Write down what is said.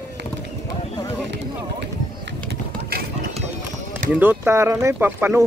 Nindota ron eh, papanuhot.